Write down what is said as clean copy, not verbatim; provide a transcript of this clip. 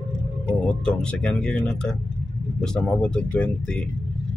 O utong second gear na ka. Basta maabot og 20.